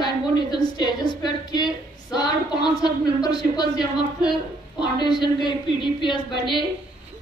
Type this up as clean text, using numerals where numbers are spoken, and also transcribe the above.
تٔمۍ ووٚن ییٚتٮ۪ن سٹیجس پٮ۪ٹھ کہِ 550 ممبرشِپ حظ ییٚمہِ وقتہٕ فاؤنڈیشن گٔے PDP یَس بنے۔